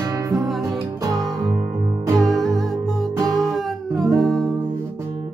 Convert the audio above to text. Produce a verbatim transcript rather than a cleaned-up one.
Fai qua Capodanno.